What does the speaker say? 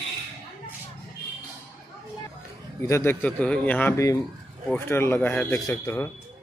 इधर देख सकते हो यहाँ भी पोस्टर लगा है, देख सकते हो।